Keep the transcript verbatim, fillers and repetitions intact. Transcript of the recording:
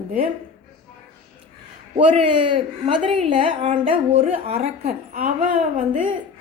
வந்து ஒரு மதுரையில் ஆண்ட ஒரு அரக்கன், அவன் வந்து.